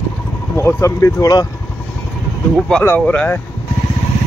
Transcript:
मौसम भी थोड़ा धूप वाला हो रहा है।